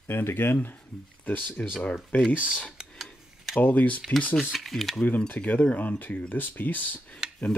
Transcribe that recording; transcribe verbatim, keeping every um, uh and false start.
And again, this is our base. All these pieces, you glue them together onto this piece, and